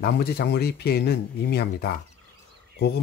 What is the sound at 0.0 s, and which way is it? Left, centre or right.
Speech, left.